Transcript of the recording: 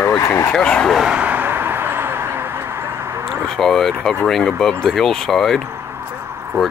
American kestrel. I saw it hovering above the hillside for a